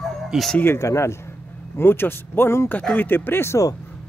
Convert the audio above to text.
Y sigue el canal. Muchos, ¿vos nunca estuviste preso?